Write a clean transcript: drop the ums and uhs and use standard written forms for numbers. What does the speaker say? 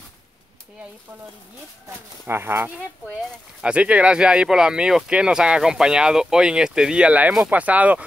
Sí, ahí por la orillita. Ajá. Sí se puede. Así que gracias ahí por los amigos que nos han acompañado hoy en este día. La hemos pasado.